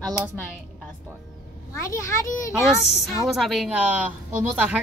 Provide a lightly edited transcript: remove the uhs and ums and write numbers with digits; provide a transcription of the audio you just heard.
I lost my passport. How do you I was having almost a heart.